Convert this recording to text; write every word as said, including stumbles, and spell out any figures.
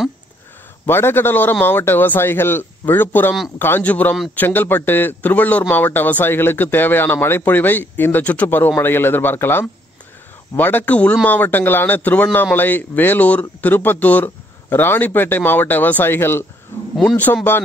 வடகடலோர மாவட்ட விவசாயிகள் விழுப்புரம், காஞ்சிபுரம், செங்கல்பட்டு, திருவள்ளூர் மாவட்ட விவசாயிகளுக்கு தேவையான மழைப்பொழிவை இந்த சுற்று பருவமழையில் எதிர்பார்க்கலாம். வடக்கு உள் மாவட்டங்களான திருவண்ணாமலை, வேலூர், திருப்பத்தூர், ராணிப்பேட்டை மாவட்ட விவசாயிகள் முன்சம்பா.